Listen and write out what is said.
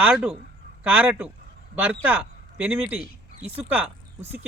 Card card, భర్త పెనిమిటి, ఇసుక ఉసికె.